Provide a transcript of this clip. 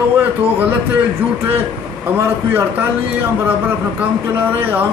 ہوا ہے تو وہ غلط ہے، جھوٹ ہے۔ ہمارا کوئی ہڑتال نہیں ہے، ہم برابر اپنا کام چلا رہے ہیں۔ ہم۔